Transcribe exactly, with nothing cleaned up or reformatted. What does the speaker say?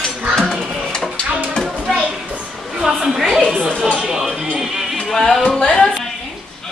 I want some grapes. You want some grapes? Well, let us.